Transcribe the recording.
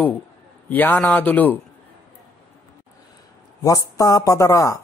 యానాదులు. వస్తాపదర.